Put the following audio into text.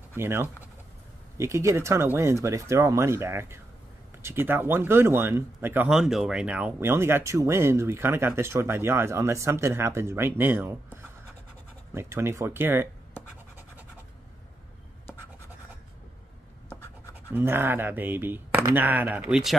You know? You could get a ton of wins, but if they're all money back. But you get that one good one, like a hundo right now. We only got 2 wins. We kind of got destroyed by the odds, unless something happens right now. Like 24 karat. Nada, baby. Nada. We